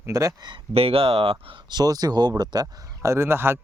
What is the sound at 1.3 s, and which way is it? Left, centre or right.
Speech, right.